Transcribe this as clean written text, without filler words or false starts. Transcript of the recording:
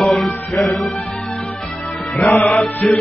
Polskę raczy.